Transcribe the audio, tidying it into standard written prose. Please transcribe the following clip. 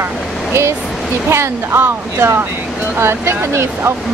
It depends on the thickness of.